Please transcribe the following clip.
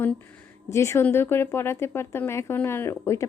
যে সুন্দর করে পড়াতে পারতাম, এখন আর ওইটা।